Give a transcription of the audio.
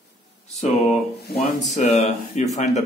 So once you find the